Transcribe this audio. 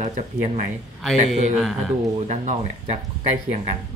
แล้วจะเพี้ยนไหม ไอ้ แต่คือถ้าดูด้านนอกเนี่ยจะใกล้เคียงกัน